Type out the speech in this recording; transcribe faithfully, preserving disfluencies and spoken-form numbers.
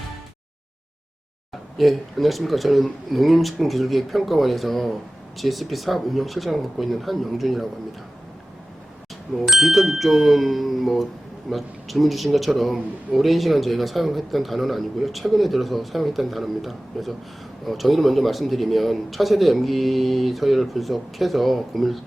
예, 안녕하십니까. 저는 농림식품기술기획평가원에서 지에스피 사업 운영 실장을 맡고 있는 한영준이라고 합니다. 뭐 디지털 육종은 뭐 질문 주신 것처럼 오랜 시간 저희가 사용했던 단어는 아니고요. 최근에 들어서 사용했던 단어입니다. 그래서 어, 정의를 먼저 말씀드리면 차세대 염기 서열을 분석해서 고밀